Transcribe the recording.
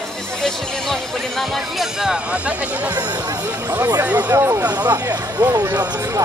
Скрещенные ноги были на ноге, да, а так они на Голову не опускай.